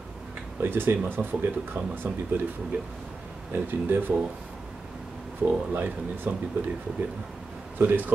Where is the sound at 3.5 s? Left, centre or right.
Right.